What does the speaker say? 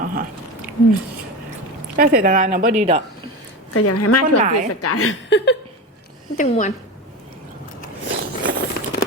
ค่ะ แต่เศรษฐการนะบ่ดีดอก ก็อยากให้มาช่วงเทศกาล มันจังมวน